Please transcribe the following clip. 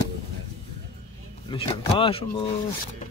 Mission Impossible.